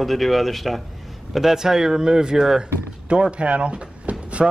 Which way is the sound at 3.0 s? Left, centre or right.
Right.